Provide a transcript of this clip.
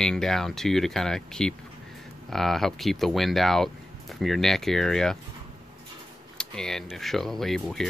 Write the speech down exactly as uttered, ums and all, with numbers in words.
Down too to kind of keep uh, help keep the wind out from your neck area. And show the label here.